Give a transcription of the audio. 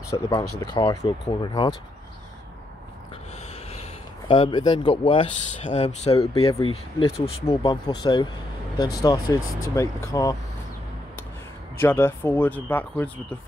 Upset the balance of the car if you're cornering hard. It then got worse, so it would be every little small bump or so, then started to make the car judder forwards and backwards with the